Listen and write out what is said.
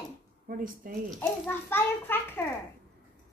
What is that? It's a firecracker.